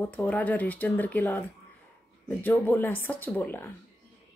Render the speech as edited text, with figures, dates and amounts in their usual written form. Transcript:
तो राजा हरिश्चंद्र की औलाद, जो बोला है सच बोला।